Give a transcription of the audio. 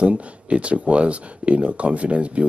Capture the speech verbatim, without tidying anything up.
It requires, you know, confidence building.